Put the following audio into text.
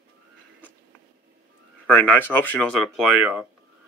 Very nice. I hope she knows how to play.